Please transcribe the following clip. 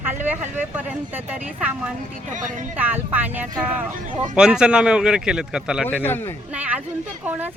हलवे हलवेपर्यंत तरी सामान तिथपर्यंत आल पाण्याचा ओघ. पंचनामे वगैरे केलेत का तलाट्याने? नाही, अजून तर कोणच.